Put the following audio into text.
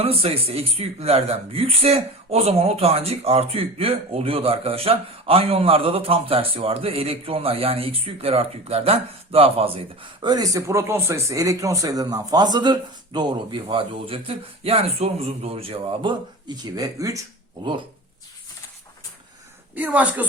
Sayısı eksi yüklülerden büyükse o zaman o tanecik artı yüklü oluyordu arkadaşlar. Anyonlarda da tam tersi vardı. Elektronlar yani eksi yükler artı yüklerden daha fazlaydı. Öyleyse proton sayısı elektron sayılarından fazladır. Doğru bir ifade olacaktır. Yani sorumuzun doğru cevabı 2 ve 3 olur. Bir başka